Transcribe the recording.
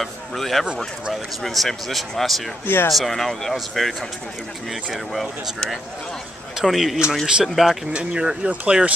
I've really ever worked with Riley because we were in the same position last year. Yeah. So, and I was very comfortable with him. We communicated well. It was great. Tony, you know, you're sitting back and you're a player.